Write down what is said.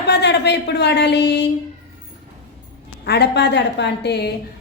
అడపాదడప ఎప్పుడు వాడాలి? అడపాదడప అంటే